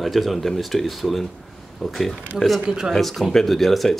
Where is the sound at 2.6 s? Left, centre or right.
Centre.